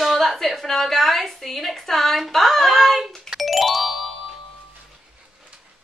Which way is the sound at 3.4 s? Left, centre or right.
Centre.